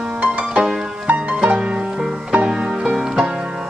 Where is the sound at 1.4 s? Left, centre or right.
Right.